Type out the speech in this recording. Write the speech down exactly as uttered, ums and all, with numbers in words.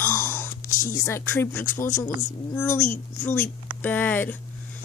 Oh, jeez, that creeper explosion was really, really bad.